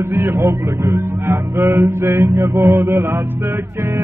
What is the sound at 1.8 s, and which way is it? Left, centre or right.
Music, right.